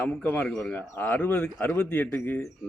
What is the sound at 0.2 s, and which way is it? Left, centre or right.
Speech, left.